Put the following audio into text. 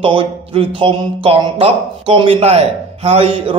តូចឬធំកង់10ក៏មានដែរ ហើយរ